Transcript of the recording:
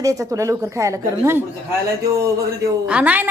द्यायचा तुला लवकर खायला करून होय? पुढचं खायला त्यो बघ ना त्यो. नाही.